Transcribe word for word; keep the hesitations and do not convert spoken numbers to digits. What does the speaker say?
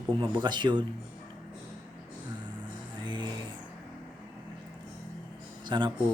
Po magbakasyon. Uh, ay sana po.